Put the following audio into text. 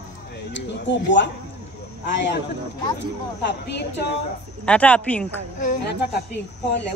Mkubwa. Haya. Papito Anataka pink. Anataka pink. Pole.